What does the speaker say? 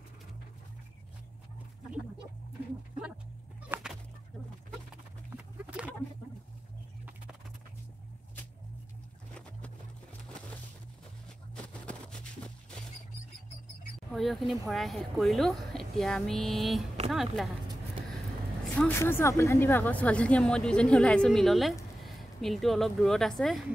সৰিয়হখিনি ভৰাই শেষ কৰিলোঁ। এতিয়া আমি চাওঁ, এইফালে আহা, চাওঁ চাওঁ চাওঁ, আপোনাৰ দিবা আকৌ। ছোৱালীজনীয়ে মই দুইজনী ওলাইছোঁ মিললৈ। মিলটো অলপ দূৰত আছে।